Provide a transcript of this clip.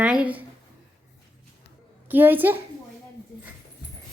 মায়ের কি হয়েছে?